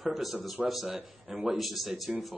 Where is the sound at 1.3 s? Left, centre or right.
Centre.